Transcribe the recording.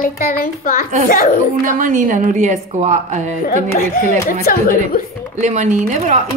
In faccia. Con una manina non riesco a tenere il telefono, a chiudere le manine, però.